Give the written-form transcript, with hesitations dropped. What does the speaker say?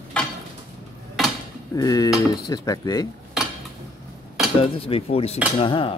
It's just back there. So this will be 46 and a half.